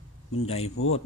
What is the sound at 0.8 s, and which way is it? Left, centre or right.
Speech, left.